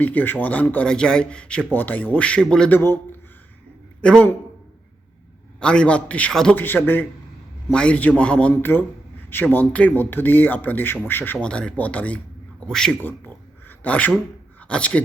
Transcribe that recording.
সমাধান করা যায় সে পথ আমি অবশ্যই বলে দেব। এবং আমি মাতৃ সাধক হিসাবে মায়ের যে মহামন্ত্র, সে মন্ত্রের মধ্য দিয়ে আপনাদের সমস্যা সমাধানের পথ আমি অবশ্যই করব। তা আসুন আজকে।